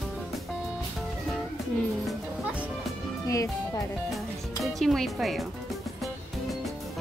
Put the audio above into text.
うん。エスパルタうちもいっぱいよ。